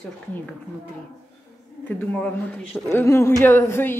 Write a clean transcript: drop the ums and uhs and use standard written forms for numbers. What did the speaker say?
Все в книгах внутри. Ты думала, внутри что? Ну, я.